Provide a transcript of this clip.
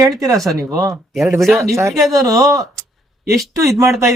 ಹೇಳ್ತೀರಾ ಸರ್ ನೀವು? ಎರಡು ವಿಡಿಯೋ. ನೀವು ಮೀಡಿಯಾದವರು ಎಷ್ಟು ಇದ್ ಮಾಡ್ತಾ.